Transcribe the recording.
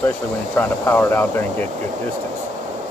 Especially when you're trying to power it out there and get good distance.